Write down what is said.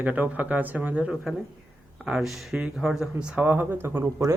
জায়গাটাও ফাঁকা আছে আমাদের ওখানে। আর সেই ঘর যখন ছাওয়া হবে তখন উপরে।